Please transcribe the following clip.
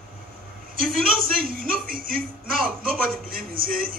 If you know say you know, if now nobody believe in say.